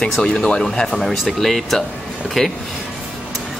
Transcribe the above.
So even though I don't have a memory stick later, okay?